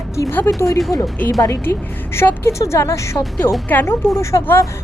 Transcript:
কিভাবে তৈরি হলো এই বাড়িটি? সবকিছু জানা সত্ত্বেও কেন পৌরসভা